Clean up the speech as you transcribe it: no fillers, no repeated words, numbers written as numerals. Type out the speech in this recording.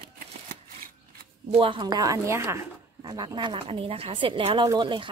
บัวของดาวอันนี้ค่ะน่ารักน่ารักอันนี้นะคะ เสร็จแล้วเราลดเลยค่ะ